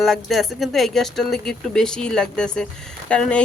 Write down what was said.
লাগতে আছে, কিন্তু এই গাছটার লেগে একটু বেশিই লাগতেছে, কারণ এই।